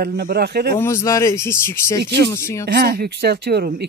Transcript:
Elini bırakırım. Omuzları hiç yükseltiyor musun yoksa? He, yükseltiyorum.